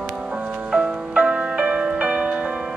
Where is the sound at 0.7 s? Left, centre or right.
Centre.